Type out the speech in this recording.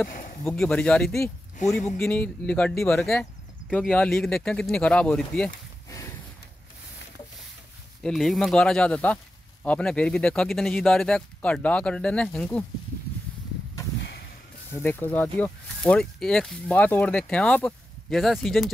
बुग्गी भरी जा रही थी, पूरी बुग्गी नहीं लिकाडी भर के, क्योंकि यहाँ लीक देखें कितनी ख़राब हो रही थी। ये लीक में गारा ज़्यादा था, आपने फिर भी देखा कितनी जीदारी था काडा कर ने इनको। ये देखो साथियों, और एक बात और देखें आप, जैसा सीजन।